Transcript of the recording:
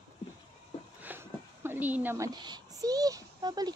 Mali naman. See? Babalik.